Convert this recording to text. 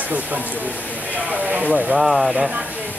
Oh my God.